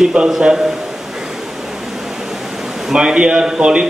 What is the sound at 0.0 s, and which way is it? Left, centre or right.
Speech, centre.